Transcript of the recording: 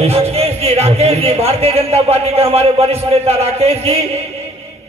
Rakesh ji, Bharatiya Janata party के हमारे वरिष्ठ नेता राकेश जी।